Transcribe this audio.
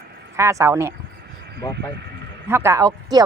คาเสาเนี่ย บ่ไป เฮาก็เอาเกี่ยว